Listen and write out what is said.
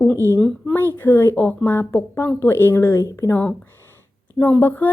อุ๋งอิ๋งไม่เคยออกมาปกป้องตัวเองเลยพี่น้อง น้องบ่เค